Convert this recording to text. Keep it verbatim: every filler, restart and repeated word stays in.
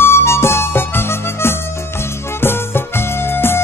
(no speech)